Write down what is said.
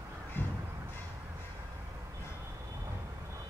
(no speech)